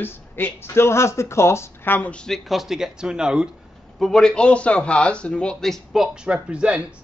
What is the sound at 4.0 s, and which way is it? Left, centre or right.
A man's voice, centre.